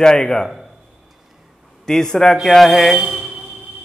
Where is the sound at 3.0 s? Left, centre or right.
Centre.